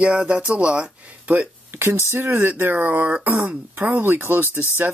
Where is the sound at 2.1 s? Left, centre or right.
Right.